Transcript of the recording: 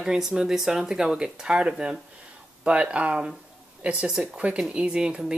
Green smoothies, so I don't think I will get tired of them. But it's just a quick and easy and convenient.